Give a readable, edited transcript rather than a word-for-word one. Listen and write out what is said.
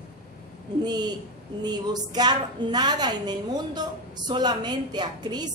Ni buscar nada en el mundo, solamente a Cristo.